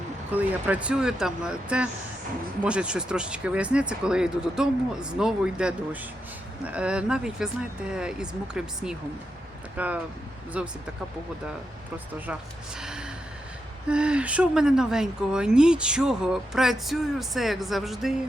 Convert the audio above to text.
Коли я працюю, там те, може, щось трошечки виясняться, коли я йду додому, знову йде дощ. Навіть, ви знаєте, із мокрим снігом. Така зовсім така погода, просто жах. Що в мене новенького? Нічого. Працюю все як завжди.